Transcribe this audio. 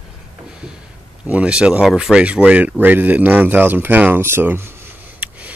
When they sell at Harbor Freight, it's rated at 9,000 pounds, so.